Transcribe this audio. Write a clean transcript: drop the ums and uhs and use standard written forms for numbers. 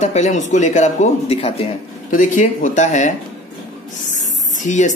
पहले हम उसको लेकर आपको दिखाते हैं। तो देखिए होता है CS।